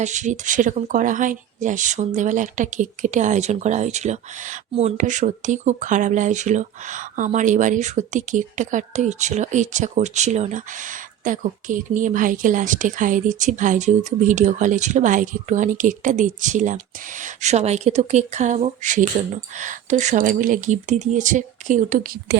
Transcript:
তো সেরকম করা হয়নি, যা সন্ধেবেলা একটা কেক কেটে আয়োজন করা হয়েছিল। মনটা সত্যিই খুব খারাপ লাগছিল আমার। এবারে সত্যি কেকটা কাটতে ইচ্ছা করছিল না। দেখো কেক নিয়ে ভাইকে লাস্টে খাইয়ে দিচ্ছি। ভাই যেহেতু ভিডিও কলে ছিল, ভাইকে একটুখানি কেকটা দিচ্ছিলাম। সবাইকে তো কেক খাওয়াবো সেই জন্য। তো সবাই মিলে গিফট দিয়ে দিয়েছে, কেউ তো গিফট।